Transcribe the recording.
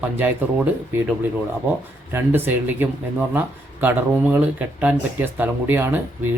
Panchayat road, PW road. അപ്പോൾ രണ്ട് സൈഡിലേക്കും എന്ന് പറഞ്ഞാൽ കട റൂമുകൾ കെട്ടാൻ പറ്റിയ സ്ഥലം കൂടിയാണ്.